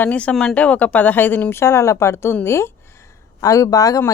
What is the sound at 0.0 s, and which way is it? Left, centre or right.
Speech, centre.